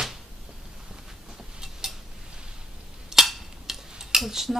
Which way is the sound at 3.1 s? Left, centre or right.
Centre.